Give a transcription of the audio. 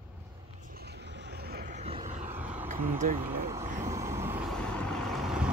Kham dei leh.